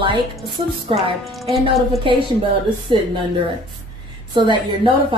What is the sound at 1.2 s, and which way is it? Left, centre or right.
Speech, centre.